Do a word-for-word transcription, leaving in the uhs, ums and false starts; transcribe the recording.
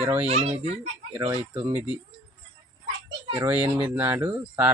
ఇరవై ఎనిమిది, ఇరవై తొమ్మిది, ఇరవై ఎనిమిది నాడు సార్.